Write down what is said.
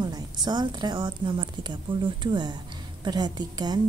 Mulai. Soal tryout nomor 32. Perhatikan.